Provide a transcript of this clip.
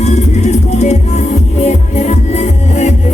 เมรอนเมรอนเมรอนเลย